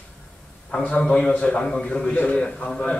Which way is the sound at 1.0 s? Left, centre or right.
Left.